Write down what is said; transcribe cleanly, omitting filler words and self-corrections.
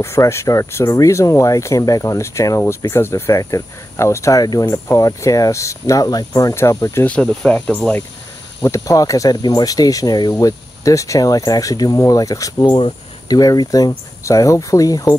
Fresh start. So the reason why I came back on this channel was because of the fact that I was tired of doing the podcast, not like burnt out, but just of the fact of like with the podcast I had to be more stationary. With this channel I can actually do more, like explore, do everything. So I hope.